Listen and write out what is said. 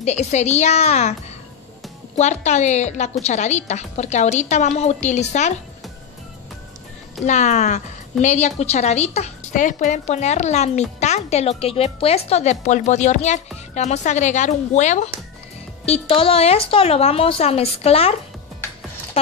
Sería cuarta de la cucharadita, porque ahorita vamos a utilizar la media cucharadita. Ustedes pueden poner la mitad de lo que yo he puesto de polvo de hornear. Le vamos a agregar un huevo y todo esto lo vamos a mezclar.